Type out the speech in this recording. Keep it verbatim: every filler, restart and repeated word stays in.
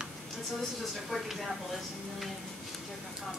And so this is just a quick example. There's a million different